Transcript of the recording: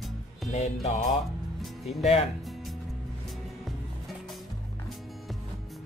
Nền đỏ, phím đen.